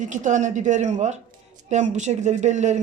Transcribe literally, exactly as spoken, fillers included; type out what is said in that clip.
İki tane biberim var. Ben bu şekilde biberlerimi